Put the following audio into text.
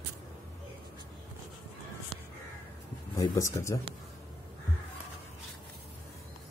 भाई बस कर जा।